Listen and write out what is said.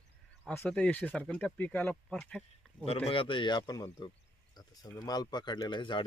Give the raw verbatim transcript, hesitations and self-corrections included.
असं ते एसी सारखं आणि त्या पिकाला परफेक्ट. बरं, मग आता हे आपण म्हणतो, आता समजा माल पकडलेला आहे, झाड.